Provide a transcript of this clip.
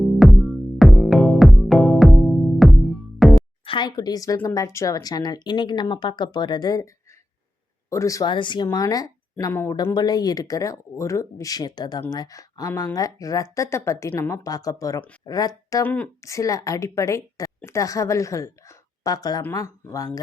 Hi குட்டீஸ், welcome back to our channel. இன்றைக்கி நம்ம பார்க்க போகிறது ஒரு சுவாரஸ்யமான நம்ம உடம்புல இருக்கிற ஒரு விஷயத்தை தாங்க. ஆமாங்க, ரத்தத்தை பற்றி நம்ம பார்க்க போகிறோம். ரத்தம் சில அடிப்படை தகவல்கள் பார்க்கலாமா? வாங்க.